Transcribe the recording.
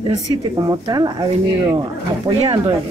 El sitio como tal ha venido apoyando.